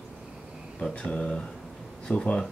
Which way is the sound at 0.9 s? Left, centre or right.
Left.